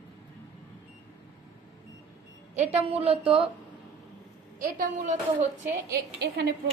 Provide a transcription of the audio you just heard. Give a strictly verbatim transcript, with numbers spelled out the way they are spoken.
এটা মূলত এটা মূলত হচ্ছে এখানে।